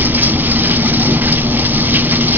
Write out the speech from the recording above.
(no speech)